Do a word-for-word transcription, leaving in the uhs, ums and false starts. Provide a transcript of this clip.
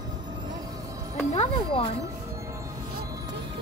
Another one?